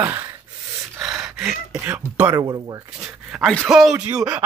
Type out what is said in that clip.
Butter would have worked. I told you.